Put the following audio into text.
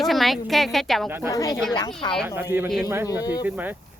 ใช่ไหมแค่จับ ให้เห็นหลังเขาหน่อย นาทีมันขึ้นไหมนาทีขึ้นไหม